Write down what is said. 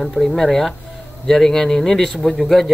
Primer ya. Jaringan ini disebut juga